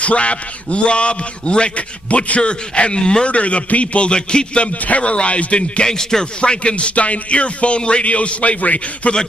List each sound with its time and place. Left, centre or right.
0.0 s a man's voice: left
2.0 s a man's voice: left
3.0 s speech: left
3.3 s speech: left
4.8 s speech: left
5.9 s speech: centre
6.4 s speech: left